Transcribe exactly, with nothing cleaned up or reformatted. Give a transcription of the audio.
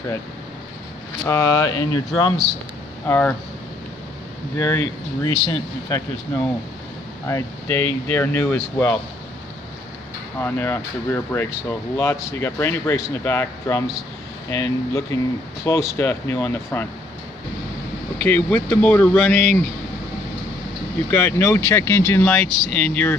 Tread. Uh, and your drums are very recent. In fact, there's no, I they they're new as well on their the rear brakes. So lots, you got brand new brakes in the back, drums, and looking close to new on the front. Okay, with the motor running, you've got no check engine lights and your